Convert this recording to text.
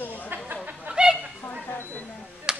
Okay.